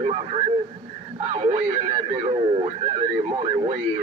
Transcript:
My friend, I'm waving that big old Saturday morning wave.